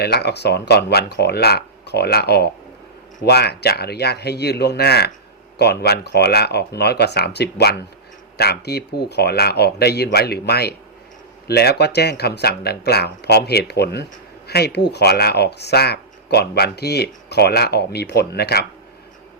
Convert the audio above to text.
ลักษณ์อักษรก่อนวันขอลาออก ว่าจะอนุญาตให้ยื่นล่วงหน้าก่อนวันขอลาออกน้อยกว่า 30 วัน ตามที่ผู้ขอลาออกได้ยื่นไว้หรือไม่ แล้วก็แจ้งคำสั่งดังกล่าวพร้อมเหตุผลให้ผู้ขอลาออกทราบก่อนวันที่ขอลาออกมีผลนะครับ